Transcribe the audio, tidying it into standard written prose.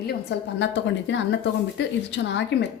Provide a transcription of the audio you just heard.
ಇಲ್ಲಿ ಒಂದು ಸ್ವಲ್ಪ ಅನ್ನ ತೊಗೊಂಡಿದ್ದೀನಿ. ಅನ್ನ ತೊಗೊಂಡ್ಬಿಟ್ಟು ಇದು ಚೆನ್ನಾಗಿ.